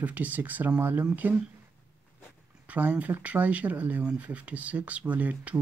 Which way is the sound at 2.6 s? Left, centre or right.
Centre.